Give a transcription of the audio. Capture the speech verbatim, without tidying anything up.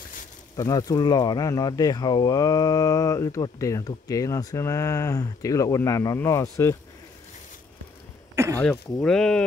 Tao nó chú lò nó nó để hầu ư tuột để là thuộc kế nó xưa na chỉ là ôn nàn nó nó xưa. Nó cho cú đó.